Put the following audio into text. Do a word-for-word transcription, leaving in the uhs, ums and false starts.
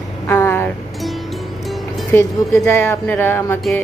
আর ফেসবুকে যায় আপনারা আমাকে।